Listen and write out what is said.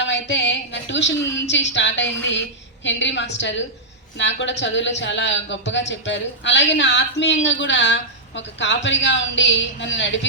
అయితే నా ట్యూషన్ నుంచి స్టార్ట్ అయింది హెన్రీ మాస్టరు. నాకు కూడా చదువులో చాలా గొప్పగా చెప్పారు. అలాగే నా ఆత్మీయంగా కూడా ఒక కాపరిగా ఉండి నన్ను.